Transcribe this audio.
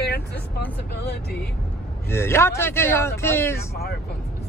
Parents' responsibility. Yeah, y'all take care of y'all kids.